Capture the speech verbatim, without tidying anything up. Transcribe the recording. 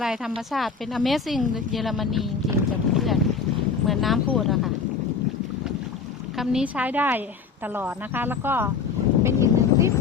อะไรธรรมชาติเป็น Amazing เยอรมนีจริงๆจ้ะเพื่อนๆเหมือนน้ำพูดอะค่ะ คำนี้ใช้ได้ตลอดนะคะ แล้วก็เป็นอีกหนึ่งทิป